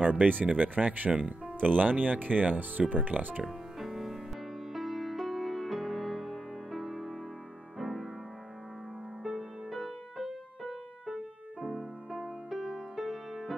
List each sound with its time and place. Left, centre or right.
0.0 s speech: right
0.6 s speech: right
1.6 s speech: right
3.4 s music: centre
9.7 s music: centre